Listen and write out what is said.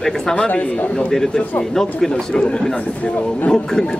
なんかサマビの出るときノックの後ろが僕なんですけど、ノックが。